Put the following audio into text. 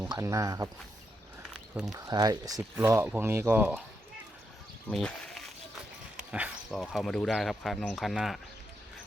คันหน้าครับ เพิ่งท้าย10ล้อพวกนี้ก็ มี นะก็เข้ามาดูได้ครับคันนงคันหน้า